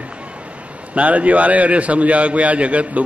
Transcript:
નારદજી વારે વારે સમજાવે કે આ જગત.